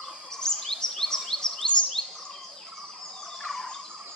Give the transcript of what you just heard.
(no speech)